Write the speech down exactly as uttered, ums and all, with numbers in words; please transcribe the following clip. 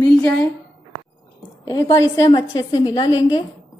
मिल जाए। एक बार इसे हम अच्छे से मिला लेंगे।